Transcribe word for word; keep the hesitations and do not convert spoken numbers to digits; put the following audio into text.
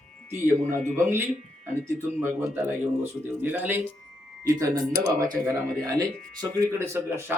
ती यमुना दुभंगली आणि तिथून भगवंताला घेऊन वसुदेव निघाले. इथं नंदबाबाच्या घरामध्ये आले. सगळीकडे सगळं.